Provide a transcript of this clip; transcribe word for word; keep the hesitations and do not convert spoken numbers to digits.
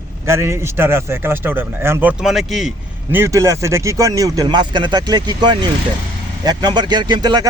গাড়ি স্টারে আছে, ক্লাসটা উঠাবে না। এখন বর্তমানে কি নিউট্রাল আছে, এটা কি কয় নিউট্রাল, মাঝখানে থাকলে কি কয় নিউট্রাল। এক নম্বর গিয়ার কেমতে লাগা।